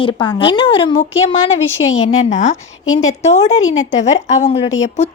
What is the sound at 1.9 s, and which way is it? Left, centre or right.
Speech, left.